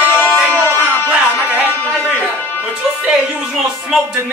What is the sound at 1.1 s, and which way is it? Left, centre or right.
Music, right.